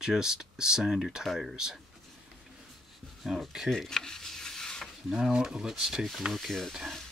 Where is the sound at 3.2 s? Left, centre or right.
Centre.